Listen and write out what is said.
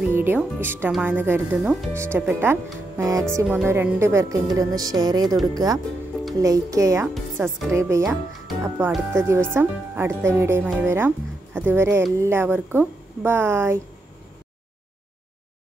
Video ഇഷ്ടമായെന്ന് കരുതുന്നു. ഇഷ്ടപ്പെട്ടാൽ മാക്സിമം ഒന്ന് 2 പേർക്കെങ്കിലും ഒന്ന് ഷെയർ ചെയ്ത് കൊടുക്കുക, ലൈക്ക് ചെയ്യുക, സബ്സ്ക്രൈബ് ചെയ്യുക. അപ്പോൾ അടുത്ത ദിവസം അടുത്ത വീഡിയോയുമായി വരാം. അതുവരെ എല്ലാവർക്കും ബായ്.